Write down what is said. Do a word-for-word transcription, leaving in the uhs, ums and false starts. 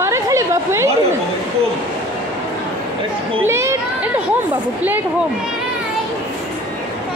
ଘରେ ଖେଳି ବାପୁ, ଏଇଠି। Play at home Bapu, play at home.